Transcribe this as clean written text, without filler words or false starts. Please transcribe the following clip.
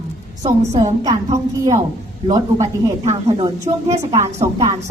ส่งเสริมการท่องเที่ยว ลดอุบัติเหตุทางถนนช่วงเทศกาลสงกรานต์